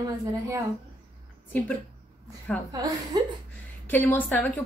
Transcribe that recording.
Mas era real. Sim, por... Fala. Que ele mostrava que o